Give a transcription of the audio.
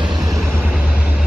(no speech)